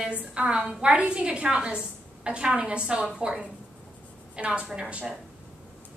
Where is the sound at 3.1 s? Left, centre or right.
Centre.